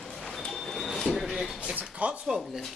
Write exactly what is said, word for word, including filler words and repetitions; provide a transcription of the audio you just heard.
It's a Cotswold lift.